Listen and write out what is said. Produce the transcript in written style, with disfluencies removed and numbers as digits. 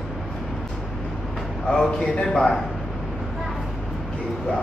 Okay, then bye. Bye. Okay, go.